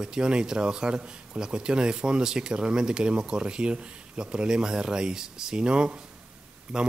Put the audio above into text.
Cuestiones y trabajar con las cuestiones de fondo si es que realmente queremos corregir los problemas de raíz. Si no, vamos.